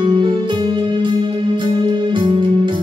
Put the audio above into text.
(no speech)